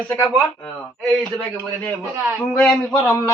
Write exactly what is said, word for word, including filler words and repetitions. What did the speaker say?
কাপড় এই যে ব্যাগে ভরে নিয়ে আইবো। তুমি আমি পরাম না।